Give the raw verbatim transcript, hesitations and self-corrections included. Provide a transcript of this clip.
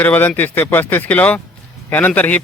वजन तीस ते पस्तीस किलो. यानंतर ही.